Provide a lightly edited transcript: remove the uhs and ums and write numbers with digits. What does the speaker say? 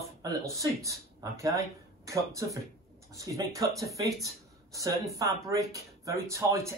A little suit, okay? Cut to fit, excuse me, cut to fit, certain fabric, very tight.